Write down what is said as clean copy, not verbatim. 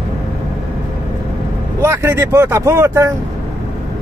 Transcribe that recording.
O Acre de ponta a ponta.